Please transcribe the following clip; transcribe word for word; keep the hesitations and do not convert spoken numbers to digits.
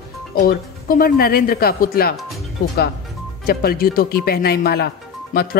और कुंवर नरेंद्र का पुतला फूका, चप्पल जूतों की पहनाई माला। मथुरा।